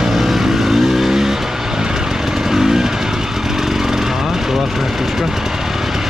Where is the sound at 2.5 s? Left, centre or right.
Centre.